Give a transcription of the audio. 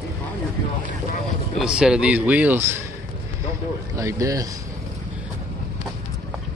A set of these wheels like this.